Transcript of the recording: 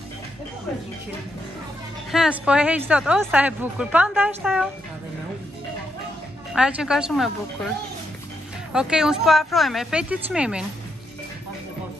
Ha, s'po e heq dot. O, sa e bukur. Panda është ajo? Ajo që ka shumë e bukur. Okej, unë s'po afrohem, e pe ti çmimin.